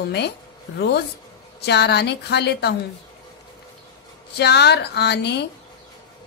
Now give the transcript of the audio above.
मैं रोज 4 आने खा लेता हूँ। 4 आने।